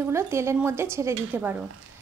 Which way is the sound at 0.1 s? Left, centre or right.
Centre.